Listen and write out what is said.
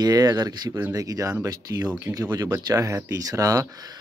ये अगर किसी परिंदे की जान बचती हो, क्योंकि वो जो बच्चा है तीसरा।